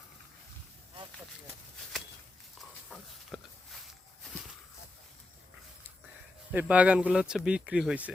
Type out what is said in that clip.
এই বাগানগুলো হচ্ছে বিক্রি হয়েছে।